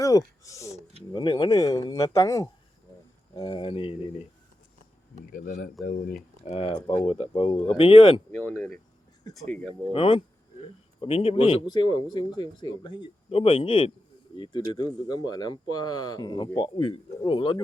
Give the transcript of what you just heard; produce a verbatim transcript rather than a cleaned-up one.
Tu. Mana mana natang tu? Ha, ni ni ni. Ni kalau nak tahu ni. Ha, power tak power. Berapa ringgit kan? Ni owner dia. Cik gambar. Ha, Man? Berapa ringgit beli? Pusing, pusing bang, pusing, pusing, pusing. dua belas ringgit. Itu dia tu untuk gambar nampak. Hmm, nampak. Ui, oh, laju.